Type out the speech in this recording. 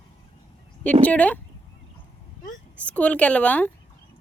ఇటు చూడు, స్కూల్కి వెళ్ళవా?